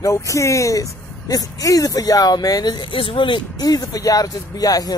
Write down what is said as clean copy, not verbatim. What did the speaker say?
No kids. It's easy for y'all, man. It's really easy for y'all to just be out here.